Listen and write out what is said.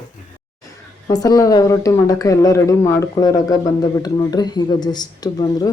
ಮಸಾಲ ರವೆ ರೊಟ್ಟಿ ಮಾಡೋಕೆ ಎಲ್ಲ ರೆಡಿ ಮಾಡ್ಕೊಳ್ಳೋರಾಗ ಬಂದ ಬಿಟ್ರು ನೋಡ್ರಿ. ಈಗ ಜಸ್ಟ್ ಬಂದರು.